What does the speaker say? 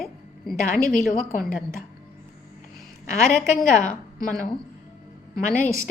దాని విలువ కొండంత. ఆ రకంగా మనం మన ఇష్ట.